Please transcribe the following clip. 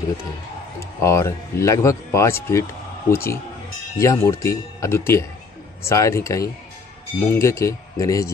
निर्मित हैं और लगभग 5 फीट ऊंची यह मूर्ति अद्वितीय है। शायद ही कहीं मुंगेर के गणेश जी।